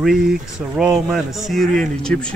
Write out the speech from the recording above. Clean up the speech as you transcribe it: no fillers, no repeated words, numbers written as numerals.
Greeks, a Roman, a Syrian, Egyptian.